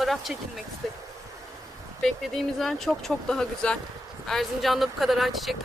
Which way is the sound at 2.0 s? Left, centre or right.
Centre.